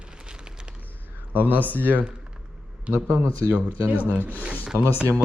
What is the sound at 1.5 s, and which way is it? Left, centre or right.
Speech, left.